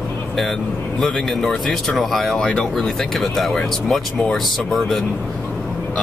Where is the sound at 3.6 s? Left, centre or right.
Centre.